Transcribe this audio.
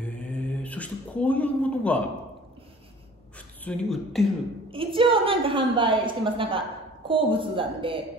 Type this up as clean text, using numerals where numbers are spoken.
そしてこういうものが普通に売ってる。一応なんか販売してます。なんか鉱物なんで。